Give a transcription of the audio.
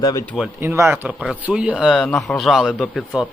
9 вольт. Інвертор працює, нагружали до 500.